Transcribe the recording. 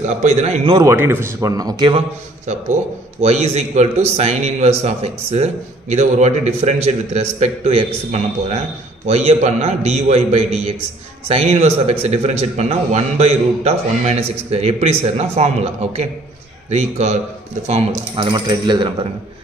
அப்போ இதை நான் இன்னொரு வாட்டி டிஃபரன்ஷியேட் பண்ணணும், ஓகேவா? ஸோ அப்போது y is equal to sin inverse of x. இதை ஒரு வாட்டி differentiate with respect to x பண்ண போகிறேன். ஒய்யை பண்ணால் dy by dx. Sin inverse of x differentiate பண்ணால் 1 by root of 1 minus x square. எப்படி சார்னா formula. Okay, recall இந்த ஃபார்முலா. அதை மட்டும் ரெட்டில் எழுதுறேன் பாருங்கள்.